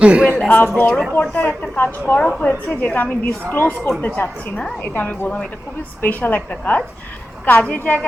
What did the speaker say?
Well, বড় পর্দার একটা কাজ করা হয়েছে যেটা আমি ডিসক্লোজ করতে চাচ্ছি না, এটা আমি বললাম এটা খুবই স্পেশাল একটা কাজ। কাজের জায়গায়।